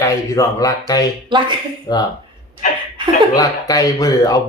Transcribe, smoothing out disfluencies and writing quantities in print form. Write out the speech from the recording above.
ก่พี่น้อง ลักไก่ ลัก ลักไก่มื้อนี้เอา